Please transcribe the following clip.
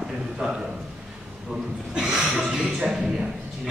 Pentru toată lumea. Vă mulțumesc. Deci Mircea Chiriac. Cine